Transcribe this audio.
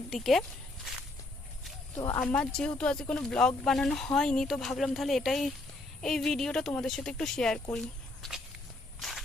দিকে। তো আমার যেহেতু আজকে কোনো ব্লগ বানানো হয়নি, তো ভাবলাম তাহলে এটাই এই ভিডিওটা তোমাদের সাথে একটু শেয়ার করি।